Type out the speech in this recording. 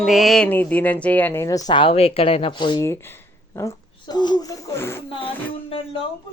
నీ దినం చేయ నేను సావు ఎక్కడైనా పోయి. కొడుకు నాని ఉన్నాడు లోపల.